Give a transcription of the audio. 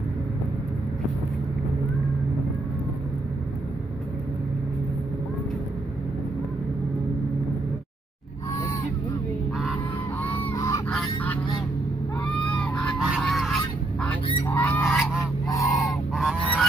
Let's keep moving.